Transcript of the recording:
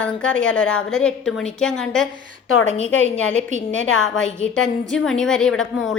നിങ്ങൾക്കറിയാലോ, രാവിലെ ഒരു 8 മണിക്ക് അങ്ങാണ്ട് തുടങ്ങി കഴിഞ്ഞാൽ പിന്നെ വൈകിട്ട് 5 മണി വരെ ഇവിടെ മുകളിൽ.